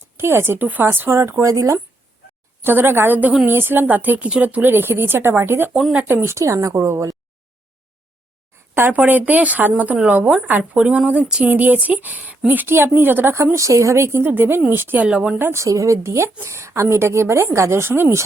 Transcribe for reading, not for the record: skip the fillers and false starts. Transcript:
ঠিক আছে, একটু ফাস্ট ফরওয়ার্ড করে দিলাম। যতটা গাজর দেখুন নিয়েছিলাম তার থেকে কিছুটা তুলে রেখে দিয়েছি একটা বাটিতে, অন্য একটা মিষ্টি রান্না করবো বলে। তারপরে এতে স্বাদ মতন লবণ আর পরিমাণ মতন চিনি দিয়েছি। মিষ্টি আপনি যতটা খাবেন সেইভাবেই কিন্তু দেবেন, মিষ্টি আর লবণটা সেইভাবে দিয়ে আমি এটাকে এবারে গাজরের সঙ্গে মিশাবো।